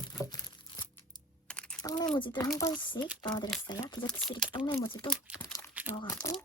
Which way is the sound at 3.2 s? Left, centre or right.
Left.